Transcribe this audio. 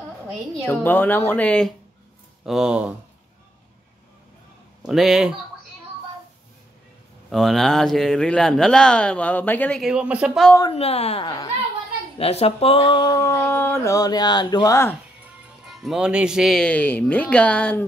Sugbaw na mo ni. Oh. Ni. Oh na si Rilan. Hala, may gali kay wa masapon na. Nasapon. Oh niyan duha. Mo ni si Megan.